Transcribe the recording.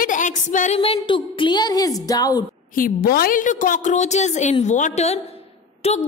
Experiment to clear his doubt. He boiled cockroaches in water, took